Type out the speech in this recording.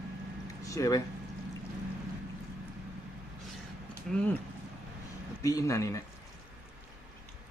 ရှယ်ပဲ။အသီးအနှံနေနဲ့။